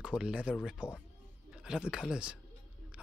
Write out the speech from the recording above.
Called Leather Ripple. I love the colours.